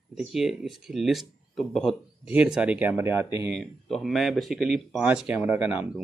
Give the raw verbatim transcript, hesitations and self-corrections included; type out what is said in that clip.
देखिए, इसकी लिस्ट तो बहुत ढेर सारे कैमरे आते हैं, तो मैं बेसिकली पांच कैमरा का नाम लूँगा।